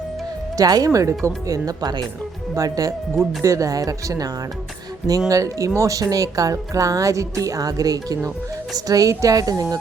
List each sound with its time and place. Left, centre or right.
0.5 s speech: right
0.9 s speech: right
2.6 s speech: right
5.3 s speech: right